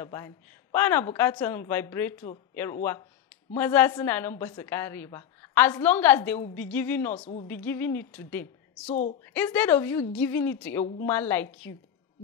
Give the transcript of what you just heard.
Bani. Ba na buƙatar vibrator, 'yar uwa. Maza suna nan ba su ƙare ba. As long as they will be giving us, we will be giving it to them. So instead of you giving it to a woman like you.